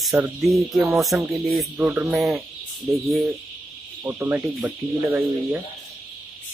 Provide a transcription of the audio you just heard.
सर्दी के मौसम के लिए इस ब्रूडर में देखिए ऑटोमेटिक बत्ती भी लगाई हुई है।